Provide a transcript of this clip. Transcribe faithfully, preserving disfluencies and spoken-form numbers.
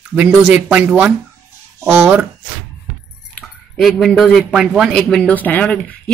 Windows eight point one और एक Windows eight point one, एक विंडोज टेन और।